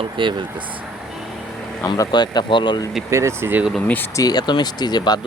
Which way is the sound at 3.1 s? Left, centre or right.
Right.